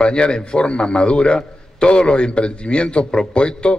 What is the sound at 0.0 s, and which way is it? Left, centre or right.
A man's voice, left.